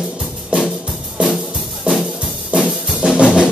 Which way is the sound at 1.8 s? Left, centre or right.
Centre.